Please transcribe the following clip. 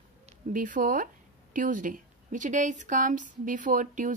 Before Tuesday. Which day comes before Tuesday?